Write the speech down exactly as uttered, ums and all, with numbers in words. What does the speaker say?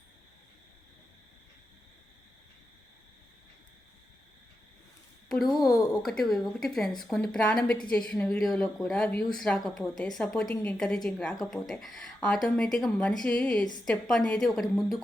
ఇప్పుడు ఒకటి ఒకటి ఫ్రెండ్స్, కొన్ని ప్రాణం పెట్టి చేసిన వీడియోలో కూడా వ్యూస్ రాకపోతే, సపోర్టింగ్ ఎంకరేజింగ్ రాకపోతే ఆటోమేటిక్గా మనిషి స్టెప్ అనేది ఒకటి ముందుకు.